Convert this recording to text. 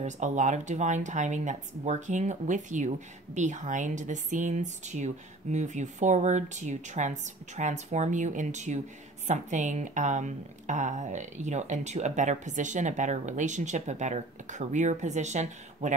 There's a lot of divine timing that's working with you behind the scenes to move you forward, to transform you into something, you know, into a better position, a better relationship, a better career position, whatever.